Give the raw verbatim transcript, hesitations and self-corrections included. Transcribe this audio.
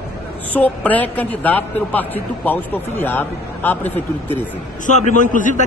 Sou pré-candidato pelo partido do qual estou filiado à Prefeitura de Teresina. Só abre mão, inclusive, da